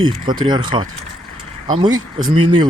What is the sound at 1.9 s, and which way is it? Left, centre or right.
Speech, right.